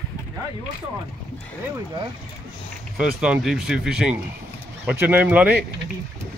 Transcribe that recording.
Yeah, you also on. There we go. First time deep sea fishing. What's your name, Lonnie?